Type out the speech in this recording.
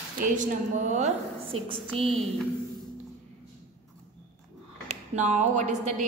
Page number 60. Now what is the date?